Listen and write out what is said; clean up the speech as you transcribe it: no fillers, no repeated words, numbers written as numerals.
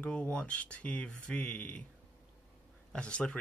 Go watch TV. That's a slippery